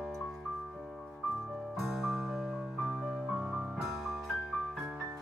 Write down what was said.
(no speech)